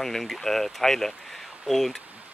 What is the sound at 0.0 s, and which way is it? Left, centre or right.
Speech, centre.